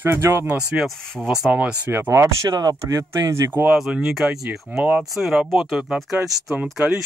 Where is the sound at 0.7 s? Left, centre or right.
Centre.